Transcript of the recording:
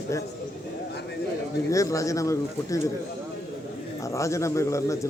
ನೀವೇನು ರಾಜೀನಾಮೆಗಳು ಕೊಟ್ಟಿದ್ದೀರಿ, ಆ ರಾಜೀನಾಮೆಗಳನ್ನು.